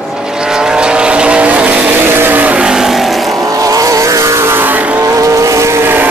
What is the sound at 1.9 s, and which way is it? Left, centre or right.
Vehicle, right.